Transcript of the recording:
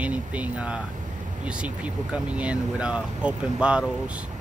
Anything, you see people coming in with open bottles.